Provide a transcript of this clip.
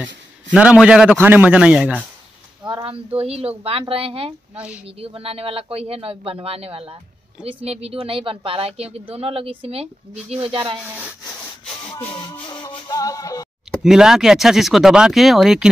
नरम हो जाएगा तो खाने में मज़ा नहीं आएगा। और हम दो ही लोग बांट रहे हैं, न ही वीडियो बनाने वाला कोई है न ही बनवाने वाला, तो इसलिए वीडियो नहीं बन पा रहा है क्योंकि दोनों लोग इसमें बिजी हो जा रहे हैं। मिला के अच्छा से इसको दबा के और एक।